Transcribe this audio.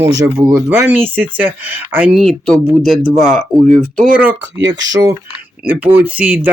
Вже було 2 місяці, а ні, то буде 2 у вівторок, якщо по цій.